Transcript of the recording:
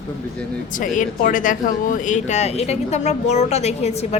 আচ্ছা, এরপরে দেখাবো এটা। এটা কিন্তু আমরা বড়টা দেখিয়েছি, বাট।